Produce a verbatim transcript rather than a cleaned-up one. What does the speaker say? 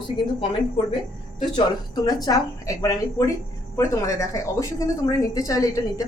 কিন্তু কমেন্ট করবে। তো চলো, তোমরা চাও একবার আমি পরি, পরে তোমাদের দেখাই। অবশ্যই কিন্তু তোমরা নিতে চাইলে এটা নিতে।